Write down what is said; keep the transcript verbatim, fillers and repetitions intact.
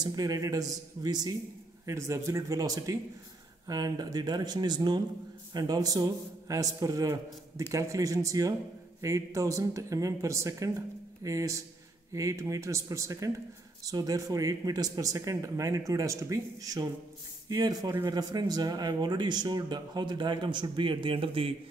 Simply write it as V C, it is the absolute velocity, and the direction is known, and also as per uh, the calculations here, eight thousand millimeters per second is eight meters per second. So therefore eight meters per second magnitude has to be shown. Here for your reference, uh, I have already showed how the diagram should be at the end of the